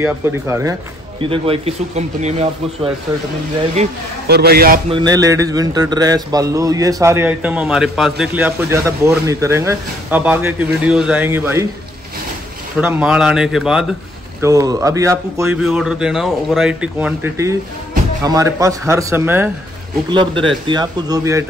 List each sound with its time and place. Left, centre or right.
0.0 s a man's voice: centre
1.2 s a man's voice: centre; by 4.7 s right
4.9 s a man's voice: centre
12.7 s speech: centre
14.4 s a man's voice: centre